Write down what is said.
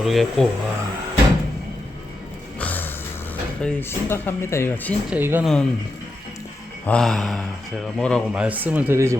모르겠고, 와. 거의 심각합니다. 이거 진짜 이거는 아, 제가 뭐라고 말씀을 드리지.